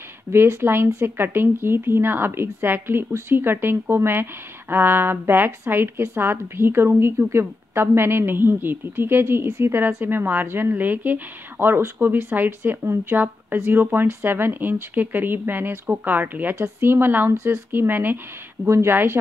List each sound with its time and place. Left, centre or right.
0.3 s speech: right